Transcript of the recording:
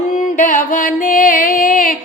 கொண்டவனே.